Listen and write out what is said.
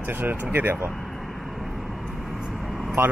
这是中介电话。